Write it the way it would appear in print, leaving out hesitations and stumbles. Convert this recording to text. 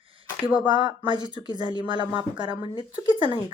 की बाबा माझी चुकी झाली, मला माफ करा म्हणणे चुकीचं नाही.